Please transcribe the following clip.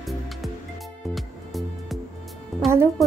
ভালো।